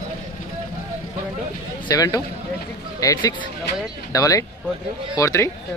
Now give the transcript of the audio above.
72868843.